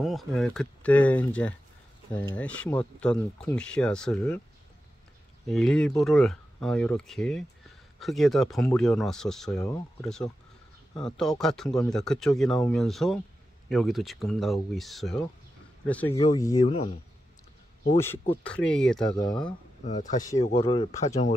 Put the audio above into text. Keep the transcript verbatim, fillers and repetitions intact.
예, 그때 이제 예, 심었던 콩 씨앗을 일부를 이렇게 흙에다 버무려 놨었어요. 그래서 똑같은 겁니다. 그쪽이 나오면서 여기도 지금 나오고 있어요. 그래서 이 이유는 오십구 트레이에다가 다시 요거를 파종을.